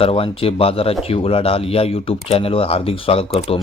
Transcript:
सर्वांचे बाजाराची उलाढाल या यूट्यूब चॅनलवर हार्दिक स्वागत करतो.